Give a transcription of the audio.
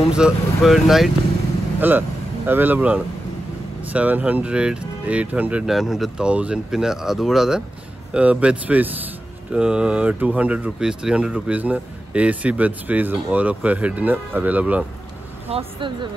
Rooms per night അല്ല available ആണ്. 700, 800, 900, 1000. പിന്നെ അതുകൂടാതെ bed space 200 rupees, 300 റുപ്പീസിന് AC bed സ്പേസും ഓരോ പെർ ഹെഡിന് അവൈലബിൾ ആണ്. ഹോസ്റ്റൽസ്.